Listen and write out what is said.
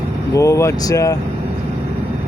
বউ বাচ্চা।